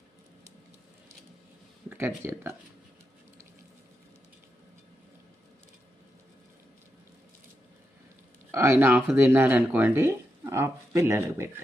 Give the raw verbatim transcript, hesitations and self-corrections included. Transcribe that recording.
Cut చేద్దాం. ఆయన half తిన్నారనుకోండి, half పిల్లలకు పెట్టారు.